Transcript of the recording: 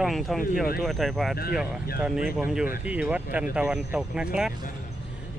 ช่องท่องเที่ยวทั่วไทยพาเที่ยว ตอนนี้ผมอยู่ที่วัดจันทร์ตะวันตกนะครับ